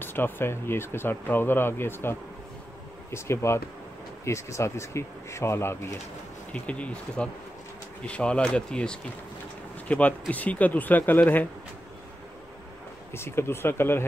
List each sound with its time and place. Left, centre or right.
0.0 s speech: left
6.5 s speech: centre
13.1 s speech: left